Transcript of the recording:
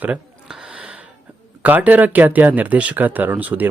ಕಾಟೇರ ಖ್ಯಾತಿಯ ನಿರ್ದೇಶಕ ತರುಣ್ ಸುಧೀರ್.